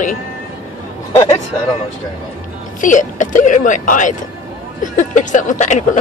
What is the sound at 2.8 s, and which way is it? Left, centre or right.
Speech, left.